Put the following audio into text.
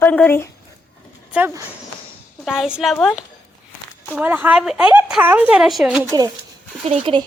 पण घरी चल. गाईसला बोल तुम्हाला हा. अरे थांब जरा शिवून, इकडे इकडे इकडे.